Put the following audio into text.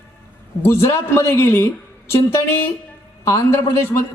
गुजरातमध्ये गेली, चिंतणी आंध्र प्रदेशमध्ये.